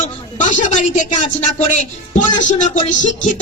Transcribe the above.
বাসা বাড়িতে কাজ না করে পড়াশোনা করে শিক্ষিত।